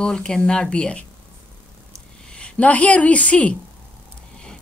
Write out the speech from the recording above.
Cannot bear. Now here we see.